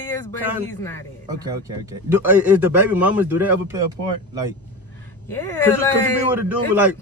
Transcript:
Is, but he's not it. Okay. Is the baby mamas, do they ever play a part? Like, yeah, could you be with a dude with like